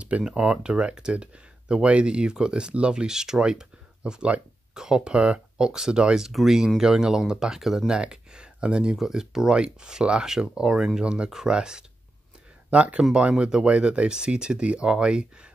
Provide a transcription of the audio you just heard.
Been art directed. The way that you've got this lovely stripe of like copper oxidized green going along the back of the neck, and then you've got this bright flash of orange on the crest. That combined with the way that they've seated the eye.